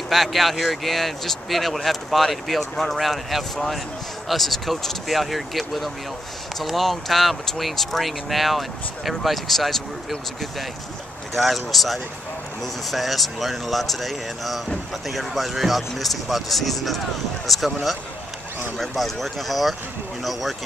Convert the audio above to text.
Back out here again, just being able to have the body to be able to run around and have fun, and us as coaches to be out here and get with them. You know, it's a long time between spring and now, and everybody's excited. So it was a good day. The guys were excited, moving fast. I'm learning a lot today, and I think everybody's very optimistic about the season that's coming up. Everybody's working hard, you know, working.